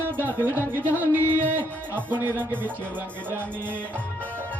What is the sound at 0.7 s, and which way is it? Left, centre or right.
Music, right.